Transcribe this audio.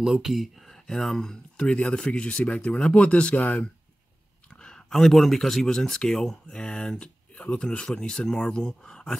Loki, and three of the other figures you see back there. When I bought this guy, I only bought him because he was in scale, and I looked at his foot and he said Marvel. I